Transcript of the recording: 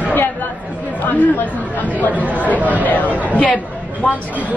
Yeah, but that's because I'm pleasant to sleep now. Yeah, once you